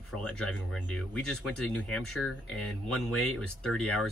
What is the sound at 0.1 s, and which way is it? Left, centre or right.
Speech, centre.